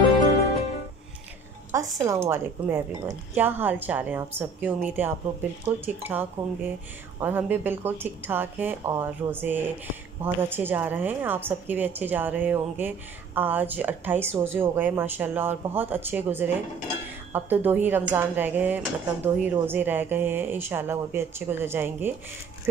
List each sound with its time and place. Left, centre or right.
1.7 s a woman's voice: centre